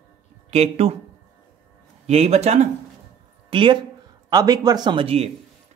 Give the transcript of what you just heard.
K2, यही बचा ना, क्लियर। अब एक बार समझिए।